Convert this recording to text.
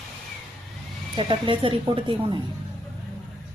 त्या टकल्याचा रिपोर्ट देऊन आहे.